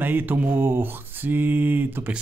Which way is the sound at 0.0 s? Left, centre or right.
Right.